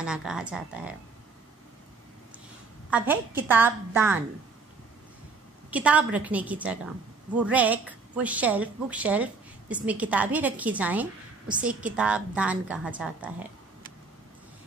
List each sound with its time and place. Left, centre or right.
0.0 s a woman's voice: centre
2.9 s a woman's voice: centre
5.7 s a woman's voice: centre